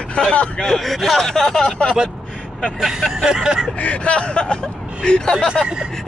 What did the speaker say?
I forgot. Yeah. But.